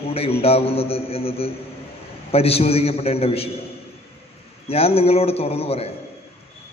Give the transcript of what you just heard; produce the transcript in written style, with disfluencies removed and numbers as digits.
കൂടെ ഉണ്ടാകുന്നത് എന്നത് പരിശോധിക്കപ്പെടേണ്ട വിഷയമാണ്. ഞാൻ നിങ്ങളോട് തുറന്നു പറയാം.